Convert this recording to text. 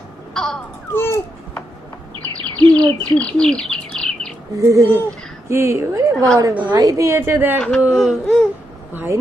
কি হচ্ছে কি কি? ওরে বাবারে, ভাই নিয়েছে দেখো, ভাই।